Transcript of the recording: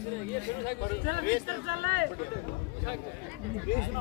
चल।